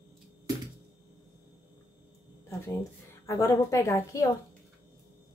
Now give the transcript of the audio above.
Tá vendo? Agora, eu vou pegar aqui, ó.